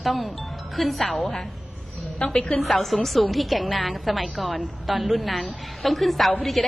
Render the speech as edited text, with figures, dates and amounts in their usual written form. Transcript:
ต้องขึ้นเสาค่ะ ต้องไปขึ้นเสาสูงๆที่แก่งนางสมัยก่อนตอนรุ่นนั้น ต้องขึ้นเสาเพื่อที่จะได้